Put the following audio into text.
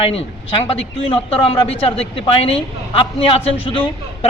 পাইনি, সাংবাদিক তুহিন হত্যারও আমরা বিচার দেখতে পাইনি। আপনি আছেন শুধু।